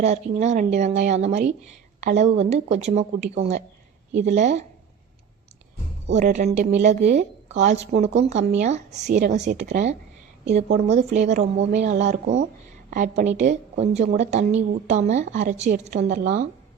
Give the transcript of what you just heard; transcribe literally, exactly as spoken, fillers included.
இருக்கீங்கன்னா ரெண்டு வெங்காயம், அந்த மாதிரி அளவு வந்து கொஞ்சமாக கூட்டிக்கோங்க. இதில் ஒரு ரெண்டு மிளகு, கால் ஸ்பூனுக்கும் கம்மியாக சீரகம் சேர்த்துக்கிறேன். இது போடும்போது ஃப்ளேவர் ரொம்பவுமே நல்லாயிருக்கும். ஆட் பண்ணிவிட்டு கொஞ்சம் கூட தண்ணி ஊற்றாமல் அரைச்சி எடுத்துகிட்டு வந்துடலாம்.